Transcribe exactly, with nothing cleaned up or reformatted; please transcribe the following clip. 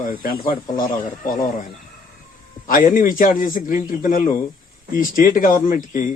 పెంటపాటి పుల్లారావు గారు, పోలవరం ఆయన. అవన్నీ విచారణ చేసి గ్రీన్ ట్రిబ్యునల్ ఈ స్టేట్ గవర్నమెంట్కి.